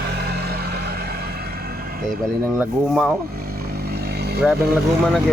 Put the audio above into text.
Kay bali ng laguma oh. Grabe ang laguma na gyud.